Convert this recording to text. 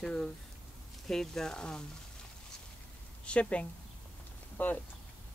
To have paid the shipping, but.